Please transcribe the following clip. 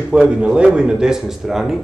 Pojavi na levoj i na desnoj strani.